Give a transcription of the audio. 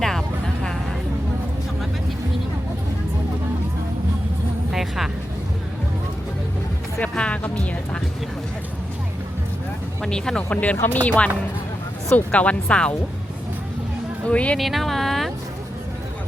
ดับนะคะ ไปค่ะ เสื้อผ้าก็มีนะจ๊ะ วันนี้ถนนคนเดินเขามีวันศุกร์กับวันเสาร์ อุ้ยอันนี้น่ารัก